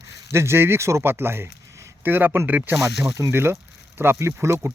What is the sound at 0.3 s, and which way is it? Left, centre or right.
Speech, right.